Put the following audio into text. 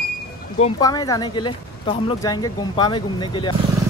गोम्पा में जाने के लिए, तो हम लोग जाएंगे गोम्पा में घूमने के लिए।